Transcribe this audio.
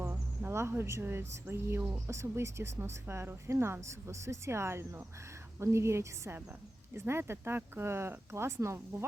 Налагоджують свою особистісну сферу, фінансову, соціальну. Вони вірять в себе. І знаєте, так класно буває.